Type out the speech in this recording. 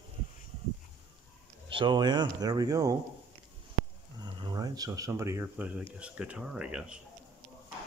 So yeah, there we go. All right, so somebody here plays, I guess, guitar, I guess.